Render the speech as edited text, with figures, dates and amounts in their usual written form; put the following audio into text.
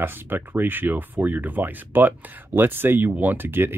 Aspect ratio for your device. But let's say you want to get a